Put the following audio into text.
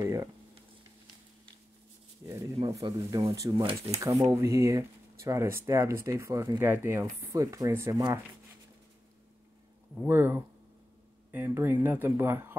Way up. Yeah, these motherfuckers doing too much. They come over here, try to establish their fucking goddamn footprints in my world and bring nothing but